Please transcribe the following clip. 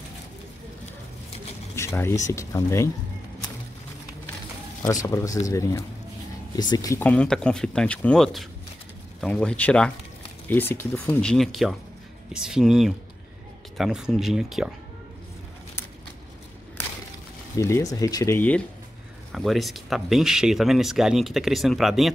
Vou tirar esse aqui também. Olha só pra vocês verem, ó. Esse aqui, como um tá conflitante com o outro, então eu vou retirar esse aqui do fundinho aqui, ó. Esse fininho que tá no fundinho aqui, ó. Beleza, retirei ele. Agora esse aqui tá bem cheio, tá vendo? Esse galinho aqui tá crescendo pra dentro.